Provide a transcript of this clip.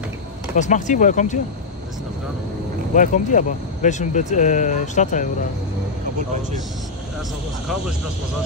Was macht ihr? Woher kommt ihr? Das sind Afghanen. Woher kommt ihr aber? Welchen Stadtteil oder? Erst aus Kabul, ich bin aus Mazar.